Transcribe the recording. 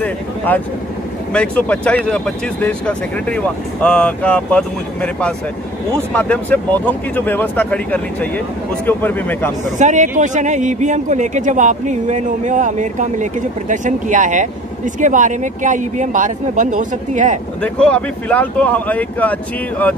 आज मैं 125 देश का सेक्रेटरी का पद मेरे पास है। उस माध्यम से बौद्धों की जो व्यवस्था खड़ी करनी चाहिए उसके ऊपर भी मैं काम करूँ। सर एक क्वेश्चन है, ईवीएम को लेके जब आपने यूएनओ में और अमेरिका में लेके जो प्रदर्शन किया है, इसके बारे में क्या ईवीएम भारत में बंद हो सकती है? देखो, अभी फिलहाल तो एक अच्छी